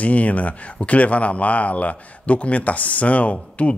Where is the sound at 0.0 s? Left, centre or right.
Left.